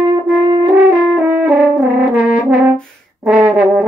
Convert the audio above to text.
(no speech)